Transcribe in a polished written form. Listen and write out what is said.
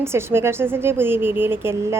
ലക്ഷ്മി കളക്ഷൻസിന്റെ പുതിയ വീഡിയോയിലേക്ക്.